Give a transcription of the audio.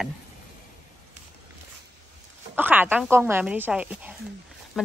เอาขาตั้งกล้องมาไม่ได้ใช้ มัน